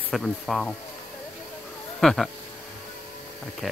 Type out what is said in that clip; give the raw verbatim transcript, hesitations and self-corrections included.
Slip and fall. Okay.